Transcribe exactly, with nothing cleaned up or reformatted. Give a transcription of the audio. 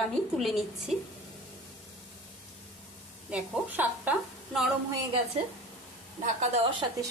আমি তুলে নিচ্ছি। দেখো শাকটা নরম হয়ে গেছে ঢাকা দেওয়ার সাথে।